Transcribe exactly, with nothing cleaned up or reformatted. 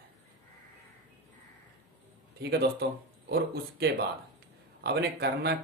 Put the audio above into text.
ठीक है दोस्तों। और उसके बाद आपने करना।